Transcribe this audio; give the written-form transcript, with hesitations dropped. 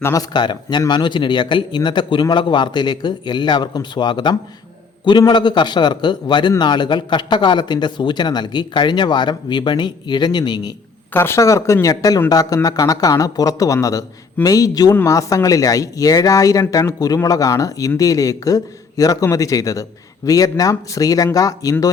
നമസ്കാരം, ഞാൻ മനോജ് നെടിയാക്കൽ. ഇന്നത്തെ കുരുമുളക് വാർത്തയിലേക്ക് എല്ലാവർക്കും സ്വാഗതം. കുരുമുളക് കർഷകർക്ക് വരും നാളുകൾ കഷ്ടകാലത്തിന്റെ സൂചന നൽകി കഴിഞ്ഞ വാരം വിപണി ഇഴഞ്ഞു നീങ്ങി. കർഷകർക്ക് ഞെട്ടലുണ്ടാക്കുന്ന കണക്കാണ് പുറത്തു വന്നത്. മെയ്, ജൂൺ മാസങ്ങളിലായി 7000 ടൺ കുരുമുളകാണ് ഇന്ത്യയിലേക്ക് ഇറക്കുമതി ചെയ്തത്. വിയറ്റ്നാം, ശ്രീലങ്ക,